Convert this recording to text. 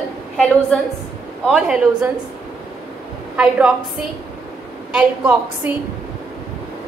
Halogens, all halogens, hydroxy, alkoxy.